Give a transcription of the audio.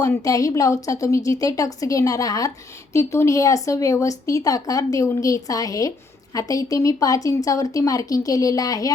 कोणत्याही ब्लाऊजचा तुम्ही जिथे टक्स घेणार आहात तिथून हे असं व्यवस्थित आकार देऊन घ्यायचा आहे. आता इथे मी 5 इंचावरती मार्किंग केलेलं आहे.